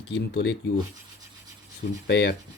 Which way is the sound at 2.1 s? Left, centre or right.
Left.